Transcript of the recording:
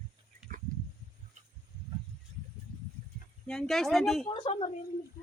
Yan guys, Ayan yung puso, maririnig ko.